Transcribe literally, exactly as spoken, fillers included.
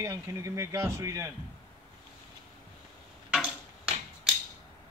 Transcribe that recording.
And can you give me a gas reading?